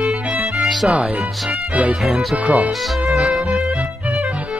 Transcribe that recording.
Sides, right hands across.